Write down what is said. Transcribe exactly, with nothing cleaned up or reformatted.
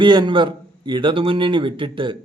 V Anwar ഇടതുമുന്നണി വിട്ടിട്ട്.